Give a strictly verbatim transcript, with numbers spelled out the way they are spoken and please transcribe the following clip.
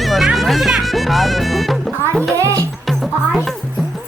R A R.